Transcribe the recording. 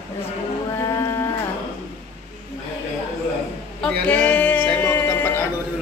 Dua. Oke. Saya mau ke tempat anu dulu.